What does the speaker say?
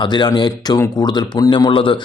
അതിലാണ് ഏറ്റവും കൂടുതൽ പുണ്യമുള്ളത്.